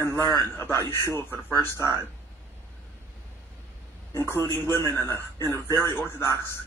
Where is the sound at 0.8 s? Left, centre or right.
Left.